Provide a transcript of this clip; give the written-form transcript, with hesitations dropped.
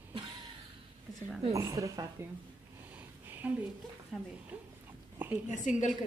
कसं बांधायचं? इस तरफ आती हूँ। हाँ बेटू, हाँ बेटू। या सिंगल।